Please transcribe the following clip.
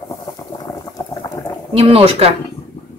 Немножко.